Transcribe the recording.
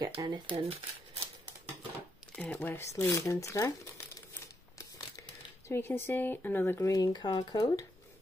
Get anything worth sleeving today. So you can see another green card code.